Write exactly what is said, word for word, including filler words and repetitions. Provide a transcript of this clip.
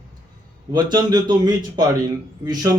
वचन देतो मीच पाळीन, विषम.